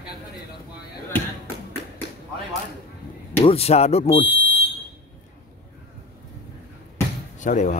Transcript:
Borussia Dortmund. 6 đều hả?